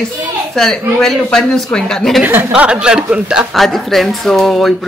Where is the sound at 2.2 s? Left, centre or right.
Right.